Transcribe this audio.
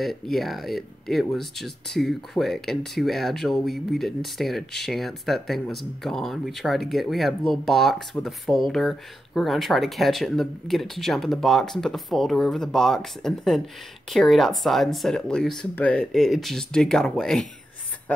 Yeah, it was just too quick and too agile. We didn't stand a chance. That thing was gone. We tried to get, we had a little box with a folder. We were going to try to catch it and get it to jump in the box and put the folder over the box and then carry it outside and set it loose. But it just did got away.